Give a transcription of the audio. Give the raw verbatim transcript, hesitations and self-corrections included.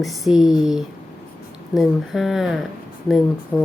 สี่ หนึ่งห้า หนึ่งหก